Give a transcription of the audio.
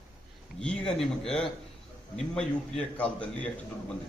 ಈಗ ನಿಮಗೆ ನಿಮ್ಮ UPA ಕಾಲದಲ್ಲಿ ಎಷ್ಟು ದುಡ್ಡು ಬಂದಿದೆ?